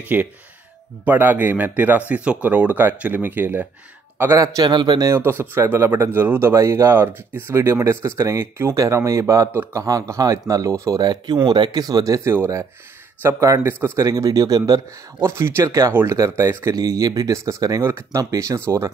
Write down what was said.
देखिए बड़ा गेम है, 8300 करोड़ का एक्चुअली में खेल है। अगर आप चैनल पर नए हो तो सब्सक्राइब वाला बटन जरूर दबाइएगा और इस वीडियो में डिस्कस करेंगे क्यों कह रहा हूँ मैं ये बात और कहाँ कहाँ इतना लॉस हो रहा है, क्यों हो रहा है, किस वजह से हो रहा है, सब कारण डिस्कस करेंगे वीडियो के अंदर और फ्यूचर क्या होल्ड करता है इसके लिए ये भी डिस्कस करेंगे और कितना पेशेंस और।